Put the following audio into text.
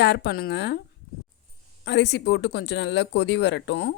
Share பண்ணுங்கள். அரிசி போட்டு கொஞ்சம் நல்லா கொதி வரட்டும்.